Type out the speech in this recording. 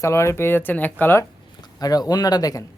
সালোয়ারে পেয়ে যাচ্ছেন এক কালার। আর ওড়নাটা দেখেন।